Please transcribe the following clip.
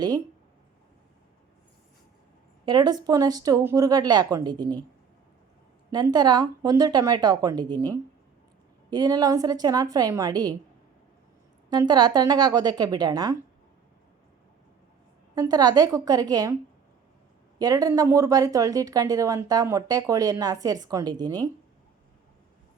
2 ಸ್ಪೂನಷ್ಟು ಹುರುಗಡಲೆ ಹಾಕ್ಕೊಂಡಿದ್ದೀನಿ. ನಂತರ ಒಂದು ಟೊಮೆಟೊ ಹಾಕ್ಕೊಂಡಿದ್ದೀನಿ. ಇದನ್ನೆಲ್ಲ ಒಂದ್ಸಲ ಚೆನ್ನಾಗಿ ಫ್ರೈ ಮಾಡಿ ನಂತರ ತಣ್ಣಗಾಗೋದಕ್ಕೆ ಬಿಡೋಣ. ನಂತರ ಅದೇ ಕುಕ್ಕರ್ಗೆ 2ರಿಂದ 3 ಬಾರಿ ತೊಳೆದಿಟ್ಕೊಂಡಿರುವಂಥ ಮೊಟ್ಟೆ ಕೋಳಿಯನ್ನು ಸೇರಿಸ್ಕೊಂಡಿದ್ದೀನಿ.